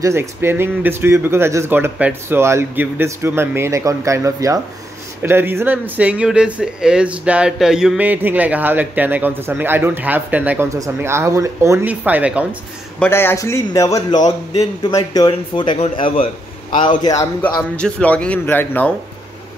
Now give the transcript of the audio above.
Just explaining this to you because I just got a pet, so I'll give this to my main account kind of, yeah. The reason I'm saying you this is that you may think like I have like 10 accounts or something. I don't have 10 accounts or something. I have only 5 accounts, but I actually never logged into my third and fourth account ever. Okay, I'm just logging in right now.